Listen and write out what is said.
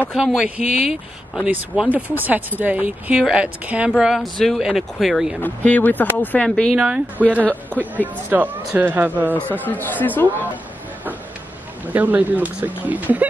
Welcome, we're here on this wonderful Saturday here at Canberra Zoo and Aquarium. Here with the whole Fambino. We had a quick pit stop to have a sausage sizzle. The old lady looks so cute.